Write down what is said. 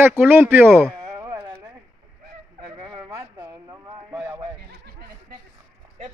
El columpio.